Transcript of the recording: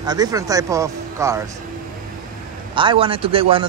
A different type of cars. I wanted to get one of